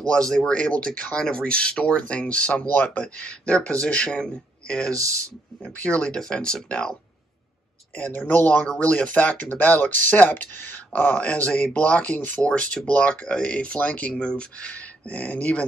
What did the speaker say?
Was they were able to kind of restore things somewhat, but their position is purely defensive now. And they're no longer really a factor in the battle except as a blocking force to block a flanking move. And even